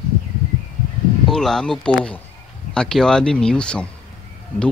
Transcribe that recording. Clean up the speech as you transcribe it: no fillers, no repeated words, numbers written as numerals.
Olá, meu povo, aqui é o Admilson do